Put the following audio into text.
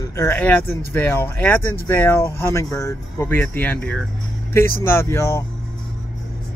Or Athens Vale. Athens Vale Hummingbird will be at the end here. Peace and love, y'all.